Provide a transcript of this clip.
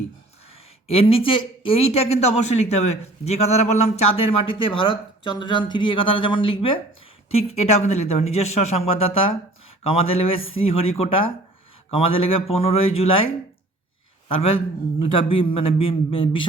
এর নিচে এইটা কিন্তু অবশ্যই লিখতে হবে, যে কথাটা বললাম চাঁদের মাটিতে ভারত চন্দ্রযান 3, এ কথাটা যেমন লিখবে ঠিক এটাও কিন্তু লিখতে হবে। নিজস্ব সংবাদদাতা, কমাতে লিখবে শ্রীহরিকোটা, কমাতে লিখবে 15ই জুলাই, তারপরে দুটা মানে।